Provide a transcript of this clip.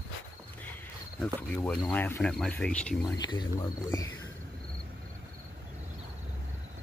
Hopefully you wasn't laughing at my face too much because I'm ugly.